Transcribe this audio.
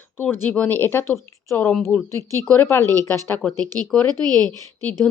তোর জীবনে এটা তোর চরম ভুল। তুই কি করে পারলি এই কাজটা করতে? কি করে তুই এই তীর্থ?